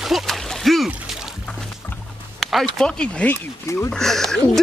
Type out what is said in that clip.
Fuck, dude. I fucking hate you, dude.